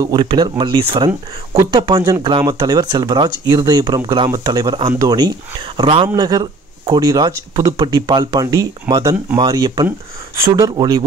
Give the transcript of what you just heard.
உறுப்பினர் மல்லீஸ்வரன், குத்தப்பாஞ்சன் கிராம தலைவர் செல்வராஜ், இருதயபுரம் கிராம தலைவர் அந்தோணி, ராம்நகர் கொடிராஜ், புதுப்பட்டி பால்பாண்டி, மதன், மாரியப்பன், சுடர் ஒளி.